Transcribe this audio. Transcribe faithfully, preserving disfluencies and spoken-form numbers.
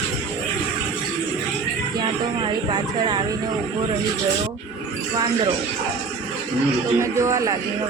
ત્યાં તો મારી પાછળ આવીને ઊભો રહી ગયો વાંદરો. તો મેં જોવા લાગી.